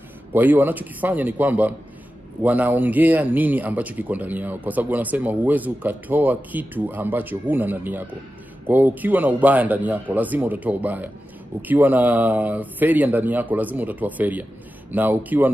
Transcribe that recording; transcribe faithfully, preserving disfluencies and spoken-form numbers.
Kwa hiyo wanachokifanya ni kwamba wanaongea nini ambacho kiko ndani yao, kwa sababu wanasema huwezi ukatoa kitu ambacho huna ndani yako. Kwa hiyo ukiwa na ubaya ndani yako lazima utatoa ubaya, ukiwa na failure ndani yako lazima utatoa failure, na ukiwa.